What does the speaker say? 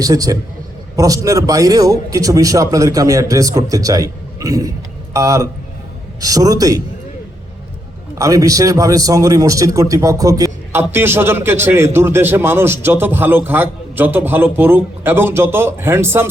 এসেছেন। প্রশ্নের বাইরেও কিছু বিষয় আপনাদেরকে আমি অ্যাড্রেস করতে চাই। আর শুরুতেই আমি বিশেষভাবে সঙ্গরি মসজিদ কর্তৃপক্ষকে, আত্মীয় স্বজনকে ছেড়ে দূর দেশে মানুষ যত ভালো খাক, যত ভালো পড়ুক এবং যত হ্যান্ডসাম।